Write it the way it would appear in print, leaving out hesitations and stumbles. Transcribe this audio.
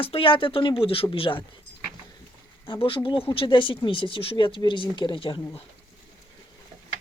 Стояти, то не будеш обіжати. Або щоб було хоч 10 місяців, щоб я тобі резинки натягнула.